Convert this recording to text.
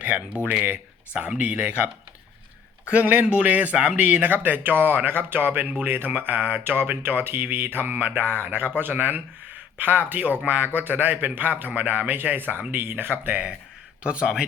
แผ่น Blu-ray 3D เลยครับ เครื่องเล่น Blu-ray 3D นะครับ แต่จอนะครับจอเป็น Blu-ray ธรรมจอเป็นจอทีวีธรรมดานะครับ เพราะฉะนั้น ภาพที่ออกมาก็จะได้เป็นภาพธรรมดาไม่ใช่ 3D นะครับ แต่ทดสอบให้